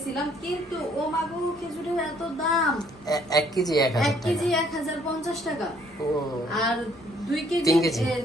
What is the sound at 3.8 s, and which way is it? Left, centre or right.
A woman's voice, centre.